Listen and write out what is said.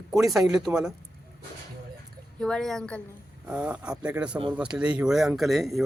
कोणी सांगितले तुम्हाला? हिवाळे अंकलने. आपल्याकडे समोर बसलेले हिवळे अंकल आहे.